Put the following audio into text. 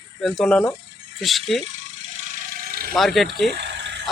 వెళ్తున్నాను ఫిష్కి మార్కెట్కి.